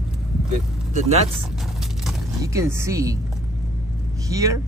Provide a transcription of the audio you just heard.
The nuts, you can see here.